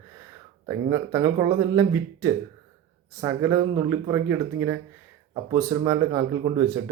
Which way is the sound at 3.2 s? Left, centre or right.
Centre.